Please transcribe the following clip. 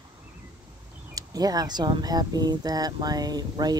Yeah, so I'm happy that my right